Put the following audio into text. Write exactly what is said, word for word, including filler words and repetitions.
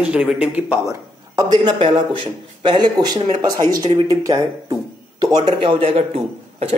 Derivative की power. अब देखना पहला क्वेश्चन, पहले क्वेश्चन मेरे पास हाईएस्ट डेरिवेटिव क्या है, टू, तो ऑर्डर क्या हो जाएगा, टू। अच्छा।